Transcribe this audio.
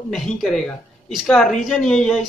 नहीं करेगा। इसका रीजन यही है।